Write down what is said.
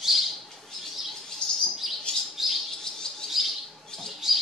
(no speech)